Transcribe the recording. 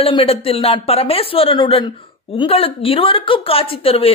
இடத்தில் நான் பரமேஸ்வரனுடன் உங்களுக்கு இருவருக்கும் காட்சி தருவேன்.